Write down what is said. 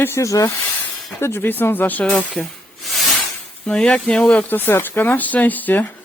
Się, że te drzwi są za szerokie. No i jak nie urok, to sraczka. Na szczęście.